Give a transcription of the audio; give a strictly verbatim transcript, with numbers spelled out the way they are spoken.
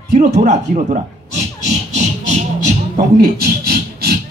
뒤로 돌아, 뒤로 돌아. 똥구미.